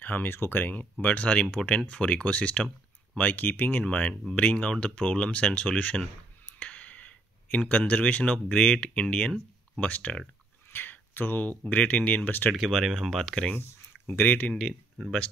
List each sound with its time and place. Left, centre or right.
0.0 s speech: left
1.0 s speech: left
3.2 s speech: left; by 9.3 s centre
9.8 s speech: left
10.7 s a sound: left
11.7 s speech: left
12.3 s speech: left
12.5 s speech: centre
13.2 s speech: centre
14.0 s speech: left